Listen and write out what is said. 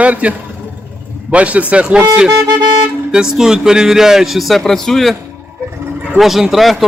Бачите, це хлопці тестують, перевіряють, чи все працює. Кожен трактор.